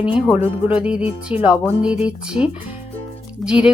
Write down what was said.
হলুদ গুঁড়ো দিয়ে দিচ্ছি, লবণ দিয়ে দিচ্ছি, জিরে।